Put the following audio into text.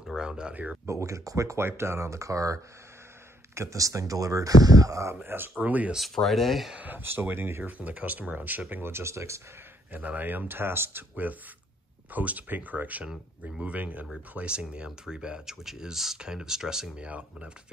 Around out here, but we'll get a quick wipe down on the car, get this thing delivered as early as Friday. I'm still waiting to hear from the customer on shipping logistics, and then I am tasked with post paint correction, removing and replacing the M3 badge, which is kind of stressing me out. I'm gonna have to